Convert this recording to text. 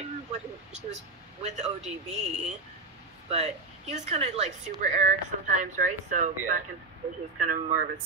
When he was with ODB, but he was kind of like super Eric sometimes, right? So back in he was kind of more of a